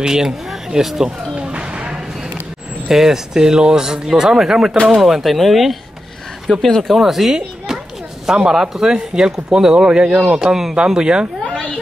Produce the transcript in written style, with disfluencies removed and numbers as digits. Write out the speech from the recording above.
Bien esto. Los Arm & Hammer están a 1.99. Yo pienso que aún así están baratos, ¿eh? Ya el cupón de dólar ya no lo están dando ya.